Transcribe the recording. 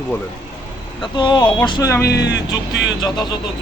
বলেন? এটা তো অবশ্যই আমি যুক্তি যথাযথ।